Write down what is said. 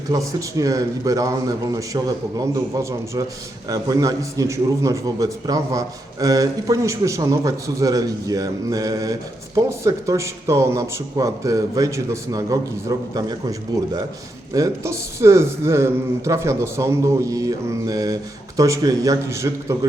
Klasycznie liberalne, wolnościowe poglądy. Uważam, że powinna istnieć równość wobec prawa i powinniśmy szanować cudze religie. W Polsce ktoś, kto na przykład wejdzie do synagogi i zrobi tam jakąś burdę, to trafia do sądu i ktoś, jakiś Żyd, kto